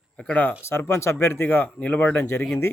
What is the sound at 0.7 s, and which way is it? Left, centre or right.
Speech, left.